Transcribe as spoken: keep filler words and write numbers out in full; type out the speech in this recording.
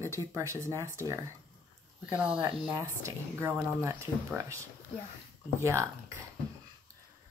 The toothbrush is nastier. Look at all that nasty growing on that toothbrush. Yeah. Yuck.